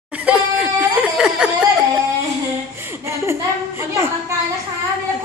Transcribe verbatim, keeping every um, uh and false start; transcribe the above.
แดมแดมวันนี้ออกกำลังกายนะคะนี่.